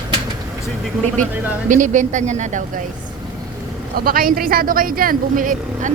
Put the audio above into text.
Kasi hindi ko naman na kailangan. Binibenta niya na daw, guys. O baka interesado kayo dyan, bumili, ano.